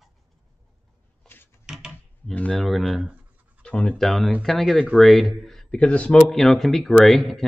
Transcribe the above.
And then we're going to tone it down and kind of get a grade, because the smoke, you know, can be gray. It can